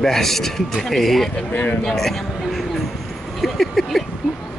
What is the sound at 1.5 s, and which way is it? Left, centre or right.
Speech, left.